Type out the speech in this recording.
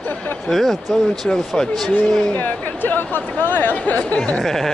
Você viu? Todo mundo tirando fotinho. Eu quero tirar uma foto igual ela.